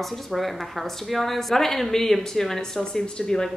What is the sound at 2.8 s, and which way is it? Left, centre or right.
Speech, left.